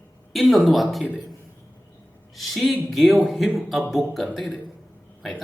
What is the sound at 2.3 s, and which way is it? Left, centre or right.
Speech, centre.